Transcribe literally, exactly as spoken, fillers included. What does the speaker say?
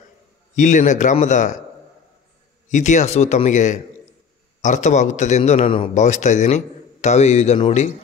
ಇಲ್ಲಿನ ಗ್ರಾಮದ ಇತಿಹಾಸವು ತಮಗೆ ಅರ್ಥವಾಗುತ್ತದೆ ಎಂದು ನಾನು ಭಾವಿಸ್ತಾ ಇದ್ದೀನಿ. ತಾವೇ ಈಗ ನೋಡಿ.